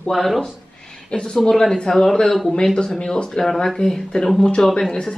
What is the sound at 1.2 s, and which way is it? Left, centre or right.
Speech, left.